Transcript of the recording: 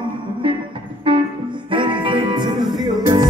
Anything to feel.